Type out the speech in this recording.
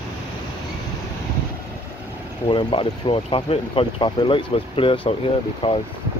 Holding back the flow of traffic because the traffic lights was placed out here because